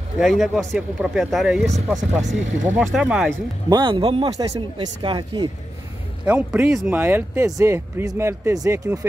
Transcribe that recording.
E aí negocia com o proprietário aí esse Corsa Classic. Vou mostrar mais, viu? Mano, vamos mostrar esse carro aqui. É um Prisma LTZ, Prisma LTZ aqui no